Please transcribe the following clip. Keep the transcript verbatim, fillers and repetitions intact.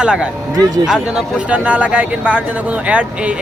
লাগায়, জি জি আর যেন পোস্টার না লাগায় কিংবা আর যেন কোনো অ্যাড এই।